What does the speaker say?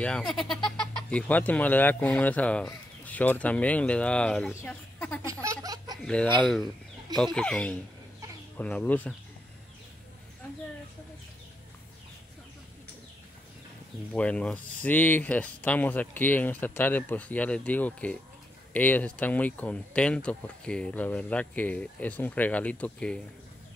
Ya. Y Fátima le da con esa short también, le da el toque con la blusa. Bueno, sí, estamos aquí en esta tarde, pues ya les digo que ellas están muy contentos porque la verdad que es un regalito que